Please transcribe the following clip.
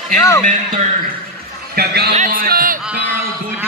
And mentor, Kagawad Carl Budi.